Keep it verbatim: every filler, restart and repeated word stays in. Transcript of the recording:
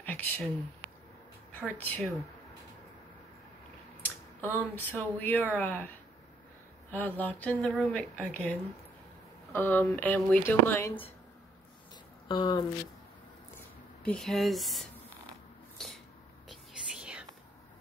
Action. Part two. Um, so we are, uh, uh, locked in the room again. Um, and we don't mind. Um, because, can you see him?